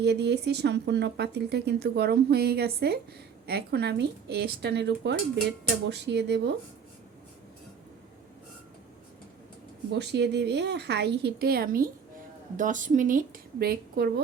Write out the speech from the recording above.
দিয়ে দিয়েছি, সম্পূর্ণ পাতিলটা কিন্তু গরম হয়ে গেছে। এখন আমি এই স্ট্যান্ডের উপর ব্রেডটা বসিয়ে দেব। বসিয়ে দিয়ে হাই হিটে আমি 10 মিনিট ব্রেক করব।